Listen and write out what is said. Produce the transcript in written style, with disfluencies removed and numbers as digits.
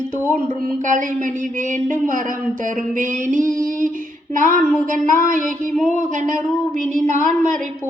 தோன்றும் கலைமணி வேண்டும் வரம் தரும் வேணி. நான் முகன் நாயகி மோகன ரூபிணி நான் மறை.